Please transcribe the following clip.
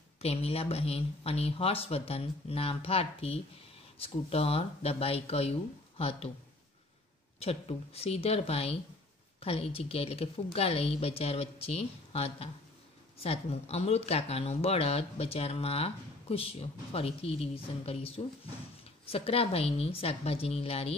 પ્રેમિલાબહેન અને હર્ષવર્ધનના ભારથી સ્કૂટર દબાઈ ગયું હતું. છઠ્ઠું, શ્રીધરભાઈ ખાલી જગ્યા એટલે કે ફુગ્ગા લઈ બજાર વચ્ચે હતા. સાતમું, અમૃત કાકાનો બળદ બજારમાં ઘૂસ્યો. ફરીથી રિવિઝન કરીશું. સકરાભાઈની શાકભાજીની લારી.